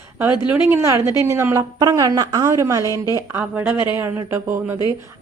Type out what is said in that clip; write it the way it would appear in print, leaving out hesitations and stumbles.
അപ്പോൾ ഇതിലൂടെ ഇങ്ങനെ നടന്നിട്ട് ഇനി നമ്മളപ്പുറം കാണുന്ന ആ ഒരു മലേന്റെ അവിടെ വരെയാണ് കേട്ടോ പോകുന്നത്.